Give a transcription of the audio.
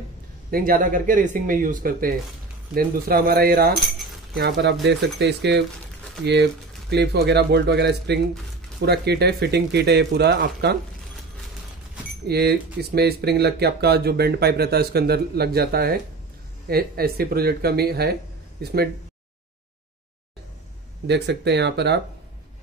लेकिन ज़्यादा करके रेसिंग में यूज़ करते हैं। Then दूसरा हमारा ये रहा, यहाँ पर आप देख सकते हैं इसके ये क्लिप वगैरह, बोल्ट वगैरह, स्प्रिंग पूरा किट है, फिटिंग किट है ये पूरा आपका। ये इसमें स्प्रिंग लग के आपका जो बेंड पाइप रहता है उसके अंदर लग जाता है। SC project का भी है, इसमें देख सकते हैं यहाँ पर आप।